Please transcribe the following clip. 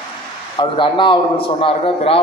அதுக்கு அண்ணா அவர்கள் சொன்னார்கள்,